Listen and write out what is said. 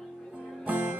(no speech)